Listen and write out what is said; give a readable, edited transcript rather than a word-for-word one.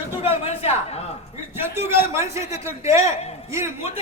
జంతువు కాదు మనిషి. ఈ జంతువు కాదు మనిషి అయితే ఎట్లంటే ఈ మూట.